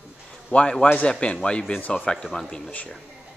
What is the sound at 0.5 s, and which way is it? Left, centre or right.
Speech, left.